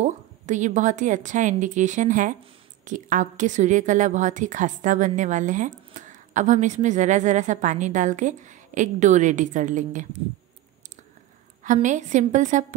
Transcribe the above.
तो ये बहुत ही अच्छा इंडिकेशन है कि आपके सूर्यकला बहुत ही खस्ता बनने वाले हैं। अब हम इसमें ज़रा ज़रा सा पानी डाल के एक डो रेडी कर लेंगे। हमें सिंपल सा।